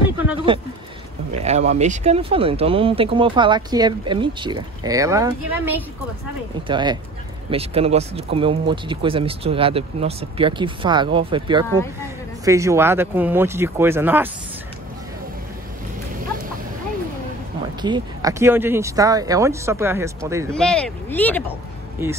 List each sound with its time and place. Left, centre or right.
0.5 s speech: centre
17.8 s speech: centre
20.5 s speech: centre